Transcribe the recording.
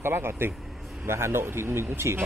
Các bác ở tỉnh và Hà Nội thì mình cũng chỉ có.